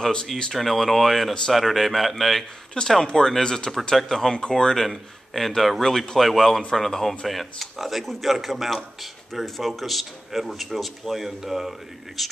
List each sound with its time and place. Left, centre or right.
0.0 s speech: centre
0.5 s speech: centre
2.8 s speech: left
4.8 s speech: centre